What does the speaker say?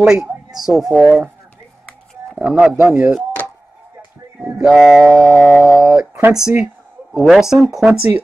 Plate so far. I'm not done yet. We got Quincy Wilson. Quincy